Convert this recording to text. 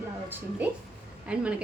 ఇలా వచ్చింది. అండ్ మనకి.